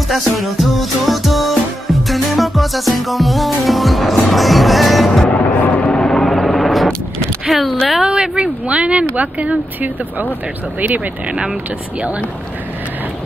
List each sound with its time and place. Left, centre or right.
0.1 s music: centre
5.3 s music: left
5.9 s a sound: centre
7.4 s music: centre
8.0 s speech: centre